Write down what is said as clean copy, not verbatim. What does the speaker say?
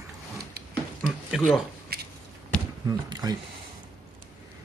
うん、行くよ。うん、はい。